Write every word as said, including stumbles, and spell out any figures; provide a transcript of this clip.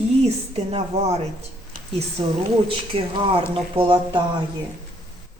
Їсти наварить і сорочки гарно полатає.